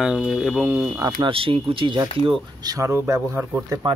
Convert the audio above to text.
এবং আপনার শিংকুচি জাতীয় সারও ব্যবহার করতে পারেন।